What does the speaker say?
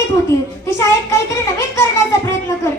होतील. ते शाळेत काहीतरी नवीन करण्याचा प्रयत्न करतील.